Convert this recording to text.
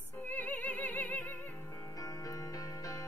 Sing.